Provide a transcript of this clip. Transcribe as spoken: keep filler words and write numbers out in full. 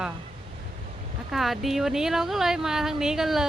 อากาศดีวันนี้เราก็เลยมาทางนี้กันเล